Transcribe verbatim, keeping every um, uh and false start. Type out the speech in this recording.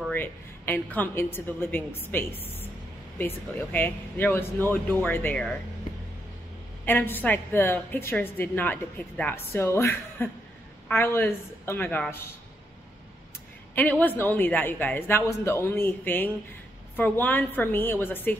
It and come into the living space, basically, okay? There was no door there. And I'm just like, the pictures did not depict that. So I was, oh my gosh. And it wasn't only that, you guys. That wasn't the only thing. For one, for me, it was a safety.